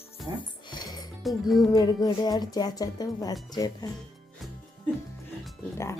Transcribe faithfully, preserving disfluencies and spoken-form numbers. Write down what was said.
ঘুমের ঘোরে আর চেঁচাতেও পারছে না।